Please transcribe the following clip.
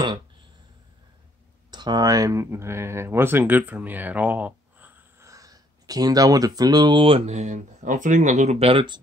Time, man, wasn't good for me at all. Came down with the flu, and then I'm feeling a little better.